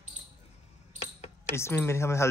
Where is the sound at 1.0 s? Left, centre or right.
Centre.